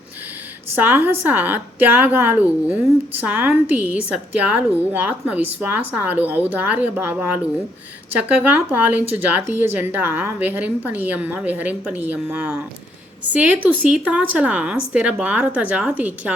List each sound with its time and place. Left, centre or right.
0.8 s a woman's voice: centre